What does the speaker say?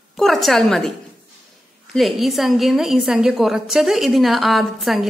കുറച്ചാൽ മതി അല്ലേ? ഈ സംഖ്യയിൽ നിന്ന് ഈ സംഖ്യ കുറച്ചത് ഇതിന് ആദ്യത്തെ സംഖ്യ.